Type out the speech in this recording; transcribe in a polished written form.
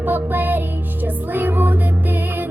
Папері щасливу дитину.